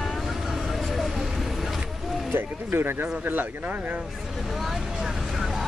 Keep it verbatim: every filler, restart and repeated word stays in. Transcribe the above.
Chạy cái tuyến đường này cho cho lợi cho nó, phải không?